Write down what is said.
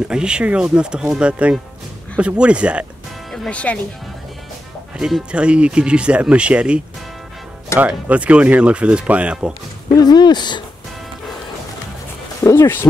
Are you sure you're old enough to hold that thing? What is that? A machete. I didn't tell you you could use that machete. All right, let's go in here and look for this pineapple. What is this? Those are